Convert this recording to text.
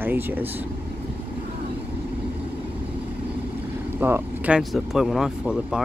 Ages. Like, it came to the point when I thought the